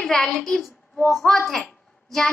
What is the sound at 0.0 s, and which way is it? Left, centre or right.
A child's voice, centre.